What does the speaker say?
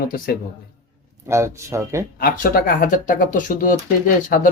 মতো সেভ হবে। আচ্ছা, ওকে। 800 টাকা, 1000 টাকা তো শুধু হচ্ছে যে সাধারণ।